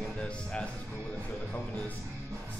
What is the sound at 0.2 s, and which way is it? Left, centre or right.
Speech, centre.